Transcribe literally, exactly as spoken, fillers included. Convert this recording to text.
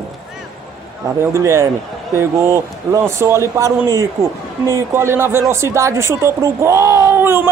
Lá vem o Guilherme, pegou, lançou ali para o Nico. Nico ali na velocidade, chutou pro gol e o